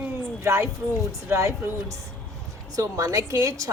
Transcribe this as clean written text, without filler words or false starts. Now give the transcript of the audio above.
Dry fruits, dry fruits. So మనకే.